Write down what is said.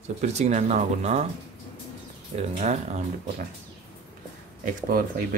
So பிரிச்சிங்கன்னா என்ன ஆகும்னா, இருங்க, நான் இப்படி போடுறேன். X power 5 by.